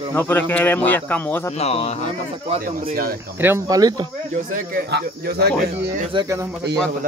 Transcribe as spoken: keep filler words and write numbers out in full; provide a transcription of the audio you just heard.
No, pero es que se ve muy escamosa. No, no es mazacuata, hombre. Crea un palito. Yo sé que, yo, yo sé que, yo sé que no es mazacuata.